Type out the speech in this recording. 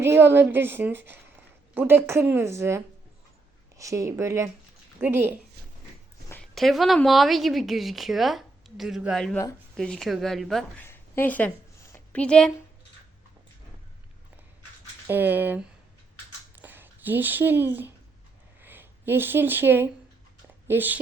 Gri olabilirsiniz. Burada kırmızı şey böyle gri. Telefona mavi gibi gözüküyor. Dur galiba. Gözüküyor galiba. Neyse. Bir de yeşil şey yeşil.